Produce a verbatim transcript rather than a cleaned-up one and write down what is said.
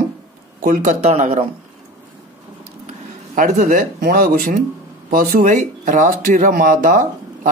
கொல்கத்தா நகரம். அடுத்தது மூணாவது கொஸ்டின், பசுவை ராஷ்டிர மாதா.